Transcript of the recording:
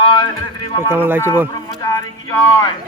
কেমন লাগছে বল?